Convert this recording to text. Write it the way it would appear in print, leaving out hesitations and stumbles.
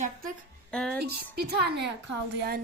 Yaptık. Evet. Bir tane kaldı yani.